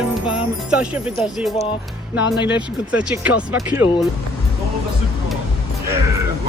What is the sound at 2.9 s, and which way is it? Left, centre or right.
Speech, centre.